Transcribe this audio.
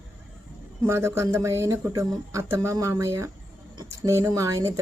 మాదొక అందమైన కుటుంబం. అత్తమ్మ, మామయ్య, నేను, మా ఆయన.